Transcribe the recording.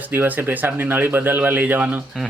દિવસે પેશાબની નળી બદલવા લઈ જવાનું.